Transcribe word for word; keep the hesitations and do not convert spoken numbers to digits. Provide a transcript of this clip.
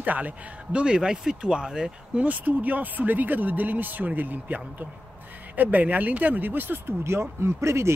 Doveva effettuare uno studio sulle ricadute delle emissioni dell'impianto. Ebbene, all'interno di questo studio prevedeva